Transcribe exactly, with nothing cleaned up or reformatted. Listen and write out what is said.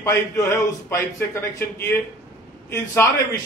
Pipe जो है उस पाइप से कनेक्शन किए। इन सारे विषय।